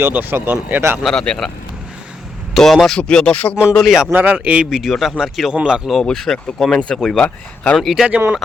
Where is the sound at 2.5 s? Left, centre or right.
Centre.